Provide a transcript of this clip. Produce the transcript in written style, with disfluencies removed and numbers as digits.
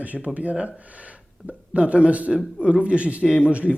Się pobiera. Natomiast również istnieje możliwość.